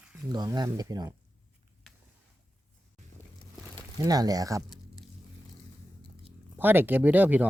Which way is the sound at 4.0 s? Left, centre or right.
Centre.